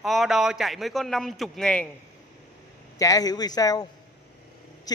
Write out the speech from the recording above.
Odo chạy mới có 50.000. Chả hiểu vì sao.